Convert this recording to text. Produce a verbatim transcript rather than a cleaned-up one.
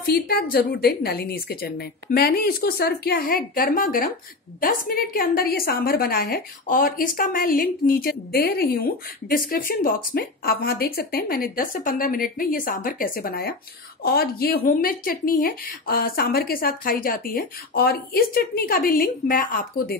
Feedback जरूर दें नलिनी's kitchen में। मैंने इसको सर्व किया है गर्मा गर्म, दस मिनट के अंदर ये सांभर बना है और इसका मैं लिंक नीचे दे रही हूँ डिस्क्रिप्शन बॉक्स में, आप वहां देख सकते हैं मैंने दस से पंद्रह मिनट में ये सांभर कैसे बनाया। और ये होममेड चटनी है, सांभर के साथ खाई जाती है और इस चटनी का भी लिंक मैं आपको दे।